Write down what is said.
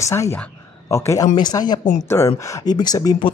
Messiah. Okay? Ang Messiah pong term, ibig sabihin po